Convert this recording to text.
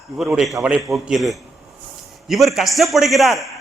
இவருடைய கவலை போக்கிரு. இவர் கஷ்டப்படுகிறார்.